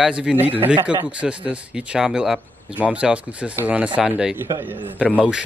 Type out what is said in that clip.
Guys, if you need lekker koeksisters, hit Shaamiel up. His mom sells koeksisters on a Sunday. Yeah. Promotion.